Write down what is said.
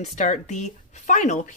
Start the final